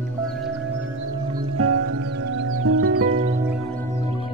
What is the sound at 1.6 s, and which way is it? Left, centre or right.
Music, right.